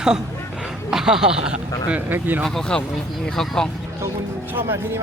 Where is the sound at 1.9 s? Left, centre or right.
Right.